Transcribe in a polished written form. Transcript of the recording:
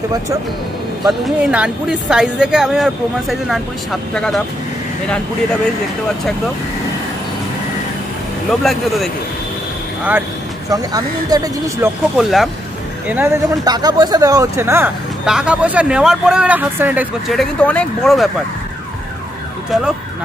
পাচ্ছ। বা তুমি এই নানপুরির সাইজ দেখে আমি আর প্রমাণ সাইজের নানপুরি 7 টাকা দাম। এই নানপুরি এটা বেশ দেখতে পাচ্ছ, একদম লোভ লাগছে তো দেখে। আর সঙ্গে আমি কিন্তু একটা জিনিস লক্ষ্য করলাম, এনাদের যখন টাকা পয়সা দেওয়া হচ্ছে না, টাকা পয়সা নেওয়ার পরেও এরা হাত স্যানিটাইজ করছে, এটা কিন্তু অনেক বড় ব্যাপার। তো চলো।